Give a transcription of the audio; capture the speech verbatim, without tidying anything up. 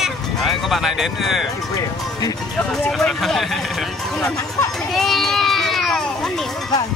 Đấy, có bạn này đến.